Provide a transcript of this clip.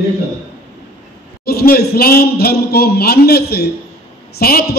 लेकर उसमें इस्लाम धर्म को मानने से 7।